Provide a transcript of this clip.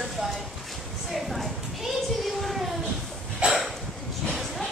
Certified. Certified. Paid to the order of the Junta.